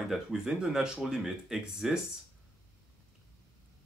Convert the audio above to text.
That within the natural limit exists